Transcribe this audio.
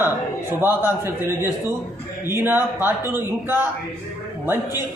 శుభాకాంక్షలు తెలియజేస్తూ ఈయన పార్టీలు ఇంకా మంచి.